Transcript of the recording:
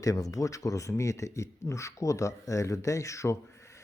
Тими в бочку, розумієте, і ну, шкода людей, що.